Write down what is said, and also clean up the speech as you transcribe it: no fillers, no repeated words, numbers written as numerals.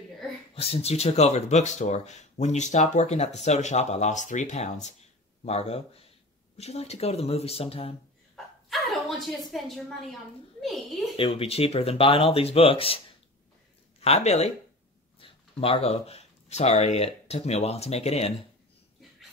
Well, since you took over the bookstore, when you stopped working at the soda shop, I lost 3 pounds. Margot, would you like to go to the movies sometime? I don't want you to spend your money on me. It would be cheaper than buying all these books. Hi, Billy. Margot, sorry, it took me a while to make it in.